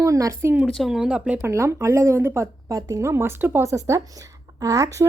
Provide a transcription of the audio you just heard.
Nursing முடித்தவங்க வந்து apply பண்ணலாம். அல்லது வந்து பார்த்தீங்கன்னா must possess the actual.